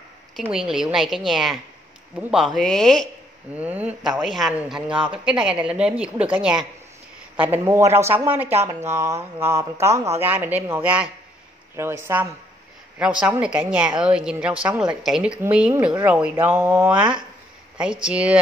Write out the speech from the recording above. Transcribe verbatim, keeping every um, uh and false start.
Cái nguyên liệu này cả nhà, bún bò Huế, ừ, tỏi hành, hành ngò, cái này này là nêm gì cũng được cả nhà. Tại mình mua rau sống á, nó cho mình ngò, ngò mình có ngò gai mình nêm ngò gai. Rồi xong. Rau sống này cả nhà ơi, nhìn rau sống là chảy nước miếng nữa rồi đó. Thấy chưa?